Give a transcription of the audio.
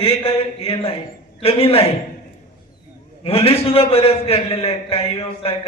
हे काय हे नाही, कमी नाही. मुली सुद्धा बऱ्याच घडलेल्या आहेत, काही व्यवसाय.